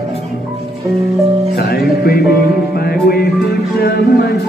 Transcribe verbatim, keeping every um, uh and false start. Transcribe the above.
才会明白为何这么。